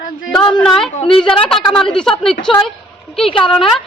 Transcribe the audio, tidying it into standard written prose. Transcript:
দম নাই, নিজেরা টাকা মারি দিছত নিশ্চয়। কি কারণে?